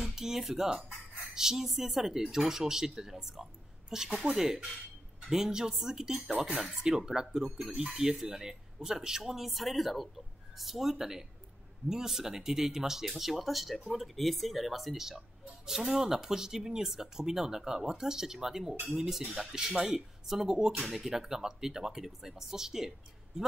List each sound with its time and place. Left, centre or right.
0.0 s speech: centre
5.3 s speech: centre
6.3 s speech: right
6.6 s speech: centre